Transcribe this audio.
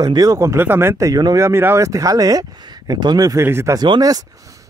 Sorprendido completamente. Yo no había mirado este jale, ¿eh? Entonces, mis felicitaciones.